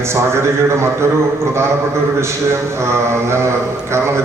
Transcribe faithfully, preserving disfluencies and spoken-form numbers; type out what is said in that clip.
സാഗരികയുടെ മറ്റൊരു പ്രധാനപ്പെട്ട ഒരു വിഷയം ആ, ഞാൻ കാരണം.